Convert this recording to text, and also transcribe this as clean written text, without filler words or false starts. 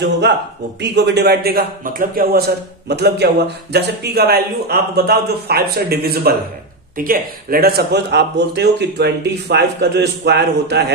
जो होगा वो p को भी डिवाइड देगा। मतलब क्या हुआ सर, मतलब क्या हुआ, जैसे p का वैल्यू आप बताओ जो 5 से डिविजिबल है, ठीक है। Let us suppose आप बोलते हो कि 25 का जो स्क्वायर होता है।